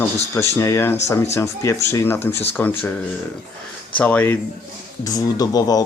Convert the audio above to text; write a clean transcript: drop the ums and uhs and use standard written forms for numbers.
Znowu spleśnieje, samica ją wpieprzy i na tym się skończy cała jej dwudobowa.